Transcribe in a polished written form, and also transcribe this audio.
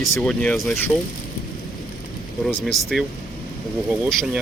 Сьогодні я знайшов, розмістив в оголошення.